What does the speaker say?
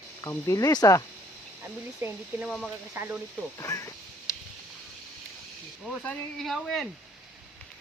Ang bilis ah. Ang bilis eh, hindi ka naman makakasalo nito. Oh, saan yung ihawin?